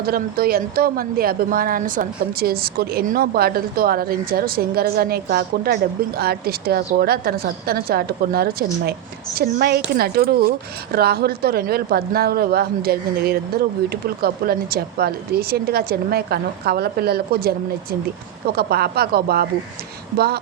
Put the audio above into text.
మధురంతో ఎంతో మంది అభిమానాన్ని సొంతం చేసుకుని ఎన్నో పాటలతో అలరించారు. సింగర్గానే కాకుండా డబ్బింగ్ ఆర్టిస్ట్గా కూడా తన సత్తాను చాటుకున్నారు చిన్మయి. చిన్మయికి నటుడు రాహుల్తో 2014లో వివాహం జరిగింది. వీరిద్దరూ బ్యూటిఫుల్ కపుల్ అని చెప్పాలి. రీసెంట్గా చిన్మయి కవల పిల్లలకు జన్మనిచ్చింది. ఒక పాప, ఒక బాబు.